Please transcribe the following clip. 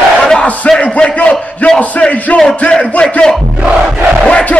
When I say wake up, y'all say you're dead. Wake up! Wake up!